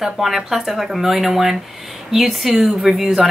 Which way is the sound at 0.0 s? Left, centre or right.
Centre.